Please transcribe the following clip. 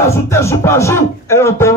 Ajoutait jour par jour. E nɔ dɔn.